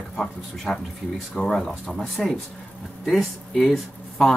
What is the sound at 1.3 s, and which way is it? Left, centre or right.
Speech, centre.